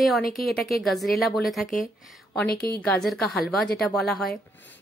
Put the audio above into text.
অনেকেই এটাকে গাজরেলা বলে থাকে, অনেকেই গাজর কা হালওয়া যেটা বলা হয়।